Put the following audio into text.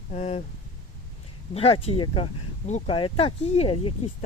Братії, яка блукає. Так, є якісь.